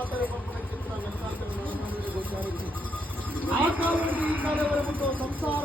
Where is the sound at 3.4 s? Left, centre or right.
Right.